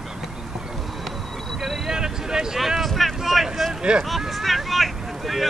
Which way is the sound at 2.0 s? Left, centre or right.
Centre.